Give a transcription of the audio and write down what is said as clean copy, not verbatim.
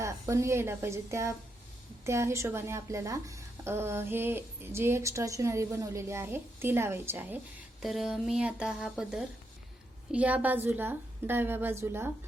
पण यायला पाहिजे. त्या त्या हिशोबाने आपल्याला हे जी एक्स्ट्रा चुनरी बनवलेली आहे ती लावायची आहे. तर मी आता हा पदर या बाजूला, डाव्या बाजूला.